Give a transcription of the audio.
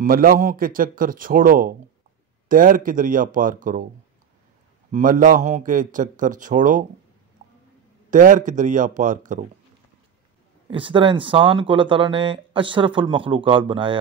मल्लाहों के चक्कर छोड़ो, तैर के दरिया पार करो। मल्लाहों के चक्कर छोड़ो, तैर के दरिया पार करो। इसी तरह इंसान को अल्लाह ताला ने अशरफुल मखलूक़ात बनाया।